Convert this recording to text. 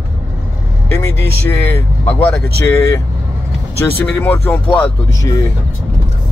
E mi dice: ma guarda che c'è il semirimorchio un po' alto, dice.